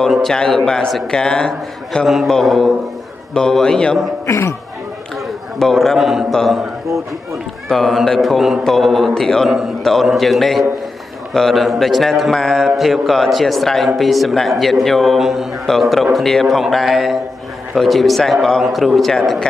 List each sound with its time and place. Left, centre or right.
0.1 s a man's voice: centre
2.0 s a man's voice: centre
4.3 s speech: left
5.6 s speech: centre
7.6 s a man's voice: centre
12.7 s speech: centre